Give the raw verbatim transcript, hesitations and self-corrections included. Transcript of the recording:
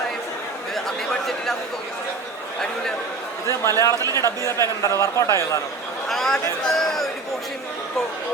ഇത് അതേ ബഡ്ജറ്റിലാന്ന് തോന്നുന്നു. അടിപൊളിയാണ്. ഇത് മലയാളത്തിലേക്ക് ഡബ് ചെയ്തപ്പോൾ എങ്ങനെ ഉണ്ടായിരുന്നു? വർക്കൗട്ടായോ സാധനം? ആദ്യത്തെ ഒരു പോർഷൻ.